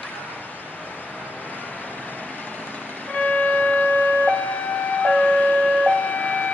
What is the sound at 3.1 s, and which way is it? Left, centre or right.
Music, left.